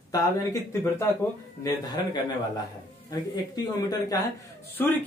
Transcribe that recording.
ताप यानी कि तीव्रता को निर्धारण करने वाला है। यानी कि एक्टियोमीटर क्या है? सूर्य।